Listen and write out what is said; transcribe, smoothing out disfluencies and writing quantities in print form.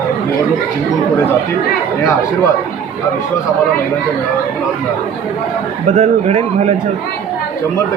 निवडणूक जिंकून पुढे जातील आणि हा आशीर्वाद, हा विश्वास आम्हाला महिलांच्या मेळाव्यातून आज मिळाला. बदल घडेल महिलांच्या? 100%.